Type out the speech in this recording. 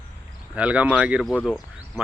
ಪಹಲ್ಗಾಮ್ ಆಗಿರ್ಬೋದು.